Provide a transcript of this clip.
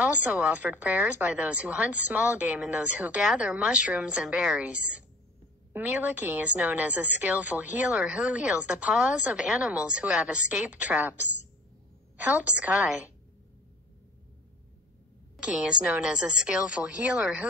Also offered prayers by those who hunt small game and those who gather mushrooms and berries. Mielikki is known as a skillful healer who heals the paws of animals who have escaped traps. Helps Kai. Is known as a skillful healer who